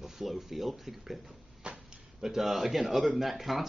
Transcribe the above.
A flow field, take your pick. But again, other than that concept,